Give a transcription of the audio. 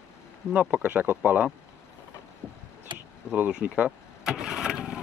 No pokaż, jak odpala. Z rozrusznika.